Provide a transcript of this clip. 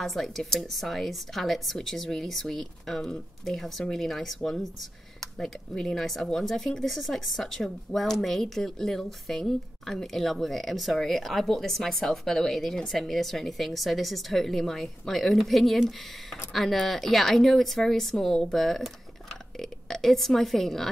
Has like different sized palettes, which is really sweet. They have some really nice ones, like really nice other ones. I think this is like such a well-made little thing. I'm in love with it. I'm sorry. I bought this myself, by the way. They didn't send me this or anything, so this is totally my own opinion. And yeah, I know it's very small, but it's my thing.